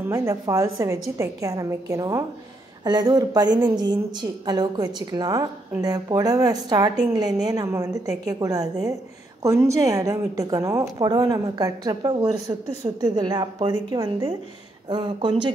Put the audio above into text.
நம்ம இந்த ஃபால்ஸை வச்சு தைக்க ஆரம்பிக்கணும். அல்லது ஒரு 15 இன்ச்சு அளவுக்கு வச்சுக்கலாம். இந்த புடவை ஸ்டார்டிங்லேருந்தே நம்ம வந்து தைக்கக்கூடாது, கொஞ்சம் இடம் விட்டுக்கணும். புடவை நம்ம கட்டுறப்ப ஒரு சுற்று சுற்றுதில்ல, அப்போதைக்கு வந்து கொஞ்சம்.